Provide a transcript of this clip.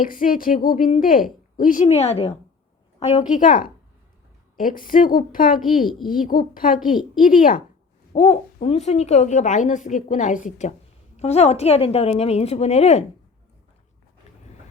X의 제곱인데 의심해야 돼요. 아, 여기가 x 곱하기 2 곱하기 1이야. 어? 음수니까 여기가 마이너스겠구나 알 수 있죠. 그럼 선생님 어떻게 해야 된다 그랬냐면 인수분해는